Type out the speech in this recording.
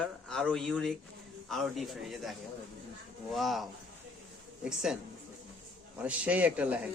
আরো ইউনিক, আরো ডিফারেন্ট। এই যে দেখেন, ওয়াও, দেখছেন, মানে সেই একটা লেহেঙ্গা।